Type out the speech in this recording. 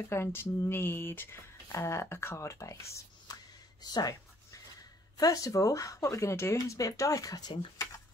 We're going to need a card base. So first of all, what we're going to do is a bit of die cutting.